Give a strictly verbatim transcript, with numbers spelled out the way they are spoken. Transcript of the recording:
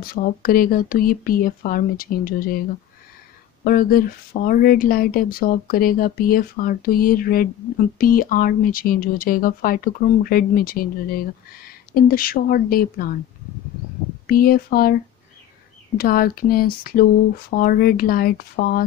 Absorb करेगा तो ये P F R में चेंज हो जाएगा, और अगर far red light absorb करेगा P F R तो ये red P R में चेंज हो जाएगा, फाइटोक्रोम रेड में चेंज हो जाएगा। In the short day plant P F R darkness slow, far red light fast.